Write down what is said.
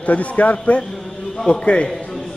Di scarpe, ok.